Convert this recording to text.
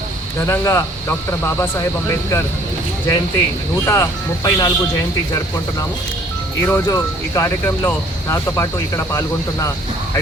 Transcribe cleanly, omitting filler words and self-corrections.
ఘనంగా డాక్టర్ బాబాసాహెబ్ అంబేద్కర్ జయంతి 134 జయంతి జరుపుకుంటున్నాము. ఈరోజు ఈ కార్యక్రమంలో నాతో పాటు ఇక్కడ పాల్గొంటున్న.